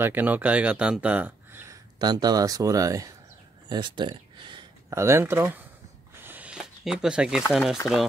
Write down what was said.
Para que no caiga tanta basura adentro. Y pues aquí está nuestro.